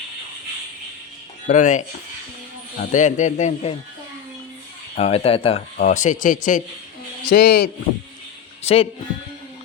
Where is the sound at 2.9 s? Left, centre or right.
Left.